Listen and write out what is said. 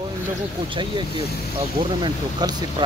ان لوگوں کو چاہیے کہ گورنمنٹ تو کل سے۔